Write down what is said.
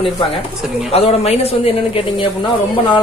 பண்ணிருப்பாங்க. சரிங்க. அதோட மைனஸ் வந்து என்னன்னு கேட்டீங்க அப்படின்னா ரொம்ப நாள்.